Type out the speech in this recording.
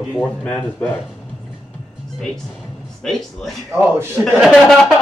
The fourth man is back. Snakes? Snakes like. Oh shit.